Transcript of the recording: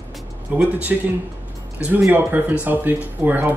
But with the chicken, it's really all preference how thick or how